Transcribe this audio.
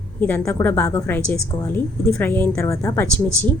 ఇదంతా కూడా బాగా ఫ్రై చేసుకోవాలి. ఇది ఫ్రై అయిన తర్వాత పచ్చిమిర్చి.